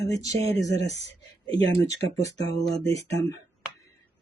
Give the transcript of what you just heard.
Вечерю зараз Яночка поставила десь там.